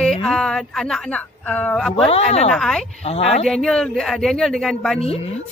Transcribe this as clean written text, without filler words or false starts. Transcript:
Anak-anak apa, anak-anak I, Daniel dengan Bani.